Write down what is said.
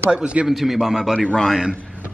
Pipe was given to me by my buddy Ryan.